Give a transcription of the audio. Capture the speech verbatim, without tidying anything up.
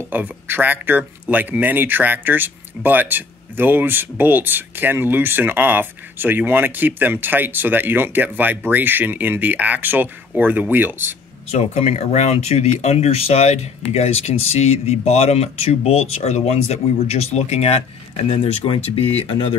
Of tractor, like many tractors, but those bolts can loosen off, so you want to keep them tight so that you don't get vibration in the axle or the wheels. So coming around to the underside, you guys can see the bottom two bolts are the ones that we were just looking at, and then there's going to be another